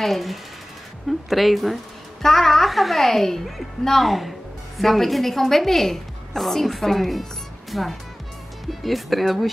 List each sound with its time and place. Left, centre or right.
0.0 s a woman's voice: centre